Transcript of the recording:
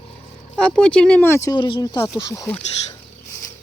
А потім нема цього результату, що хочеш.